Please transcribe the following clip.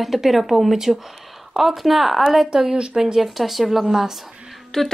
Dopiero po umyciu okna, ale to już będzie w czasie vlogmasu.